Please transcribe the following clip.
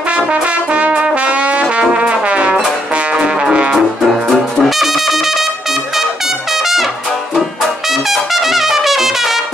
(no speech)